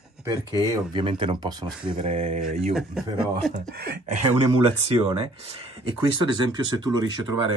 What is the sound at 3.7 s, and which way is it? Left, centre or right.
Speech, right.